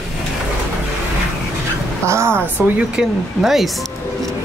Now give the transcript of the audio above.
Ah, so you can, nice.